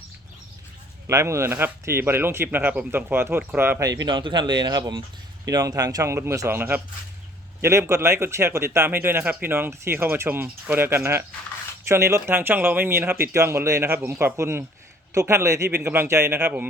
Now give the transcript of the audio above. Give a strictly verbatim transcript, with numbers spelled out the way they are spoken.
หลายมือนะครับที่บริลงคลิปนะครับ ผมต้องขอโทษขออภัยพี่น้องทุกท่านเลยนะครับ ผมพี่น้องทางช่องรถมือสองนะครับ อย่าลืมกดไลค์กดแชร์กดติดตามให้ด้วยนะครับ พี่น้องที่เข้ามาชมก็แล้วกันนะฮะ ช่วงนี้รถทางช่องเราไม่มีนะครับ ติดจองหมดเลยนะครับ ผมขอบคุณทุกท่านเลยที่เป็นกำลังใจนะครับ ผม